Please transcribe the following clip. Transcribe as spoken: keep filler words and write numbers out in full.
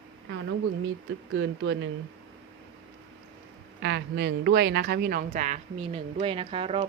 เอาน้องบึงมีเกินตัวหนึ่ง อ่ะหนึ่งด้วยนะคะ พี่น้องจ๋ามีหนึ่งด้วยนะคะ รอบ